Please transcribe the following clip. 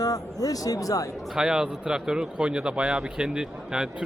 Her şey bize ait. Kayağızı traktörü Konya'da bayağı bir kendi yani.